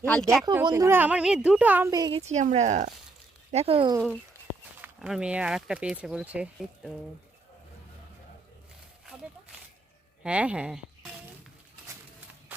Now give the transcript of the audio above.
এই দেখো বন্ধুরা, আমার মেয়ে দুটো আম পেয়ে গেছি আমরা। দেখো আমার মেয়ে আর একটা পেয়েছে বলছে। এই তো, হ্যাঁ হ্যাঁ।